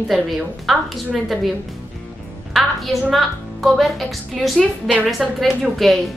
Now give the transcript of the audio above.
Interview. Ah, que es una interview. Ah, y es una cover exclusive de WrestleCrate UK.